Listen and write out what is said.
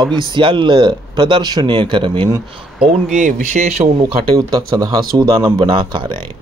අවි සියල්ල ප්‍රදර්ශනය කරමින් ඔවුන්ගේ විශේෂ වුණු කටයුත්තක් සඳහා සූදානම් වන ආකාරයයි.